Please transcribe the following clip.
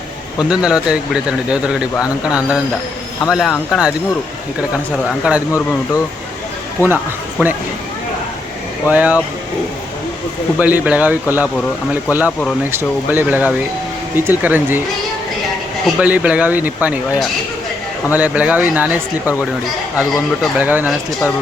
1:45ಕ್ಕೆ ಬಿಡುತ್ತೆ ನೋಡಿ ದೇವದುರ್ಗ ಡಿಪೋ ಅಂಕಣ 11ರಿಂದ. ಆಮೇಲೆ ಅಂಕಣ 13 ಈ ಕಡೆ ಕಾಣಿಸ್ತಾ ಇರೋದು. ಅಂಕಣ 13 ಬಂದ್ಬಿಟ್ಟು ಪುಣೆ ವಯಾ ಹುಬ್ಬಳ್ಳಿ, ಬೆಳಗಾವಿ, ಕೊಲ್ಲಾಪುರ. ಆಮೇಲೆ ಕೊಲ್ಲಾಪುರ ನೆಕ್ಸ್ಟು ಹುಬ್ಬಳ್ಳಿ, ಬೆಳಗಾವಿ, ಇಚಲಕರಂಜಿ, ಹುಬ್ಬಳ್ಳಿ, ಬೆಳಗಾವಿ, ನಿಪ್ಪಾಣಿ ವಯ. ಆಮೇಲೆ ಬೆಳಗಾವಿ ನಾನೇ ಸ್ಲೀಪರ್ ಗೋಡಿ ನೋಡಿ, ಅದು ಬಂದ್ಬಿಟ್ಟು ಬೆಳಗಾವಿ ನಾನೇ ಸ್ಲೀಪರ್.